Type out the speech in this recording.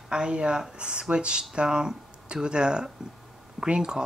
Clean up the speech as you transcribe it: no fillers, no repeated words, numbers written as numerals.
I switched to the green color.